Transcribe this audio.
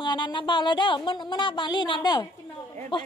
ອນັ້ນນຳເບົາແລ້ວເດີ ມື້ໜ້າມາຫຼິ້ນນຳເດີ. ໂອ້.